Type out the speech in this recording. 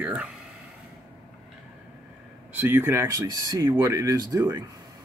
Here, so you can actually see what it is doing.